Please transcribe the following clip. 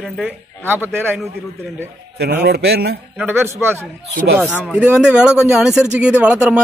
2 47 522. சரி, உங்களோட பேர் என்ன? என்னோட பேர் சுபாஷ். சுபாஷ். இது வந்து விலை கொஞ்சம் அனுசரிச்சுக்கு இது வளர்த்துற மாதிரி.